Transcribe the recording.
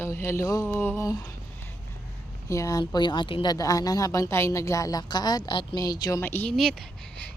Hello, hello. Yan po yung ating dadaanan habang tayo naglalakad at medyo mainit.